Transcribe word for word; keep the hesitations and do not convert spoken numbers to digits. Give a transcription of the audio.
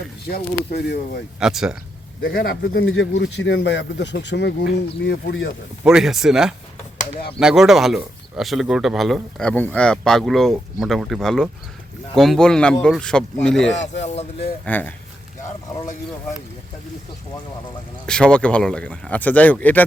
বিশাল গরু তৈরি হবে ভাই। আচ্ছা। দেখেন, আপনি তো নিজে গরু চিনেন ভাই, আপনি তো সবসময় গরু নিয়ে পড়ি আছেন। পড়ে আছে না? তাহলে আপনি- না, গরুটা ভালো, আসলে গরুটা ভালো এবং আহ, পাগুলো মোটামুটি ভালো, কম্বল নাম্বল সব মিলিয়ে। আছে আল্লাহ দিলে। হ্যাঁ। যার ভালো লাগিবে ভাই, একটা জিনিস তো সবাইকে ভালো লাগে না। সবাইকে ভালো লাগে না। আচ্ছা, যাই হোক, এটা।